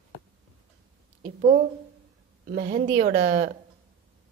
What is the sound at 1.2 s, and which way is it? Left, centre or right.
A woman's voice, right.